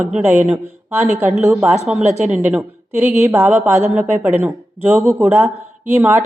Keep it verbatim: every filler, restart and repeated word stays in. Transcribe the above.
మగ్నుడయ్యెను. వాని కండ్లు బాష్పములచే నిండెను. తిరిగి బాబా పాదములపై పడెను. జోగు కూడా ఈ మాట.